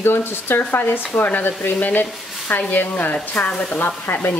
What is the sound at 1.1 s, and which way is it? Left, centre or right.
Speech, left.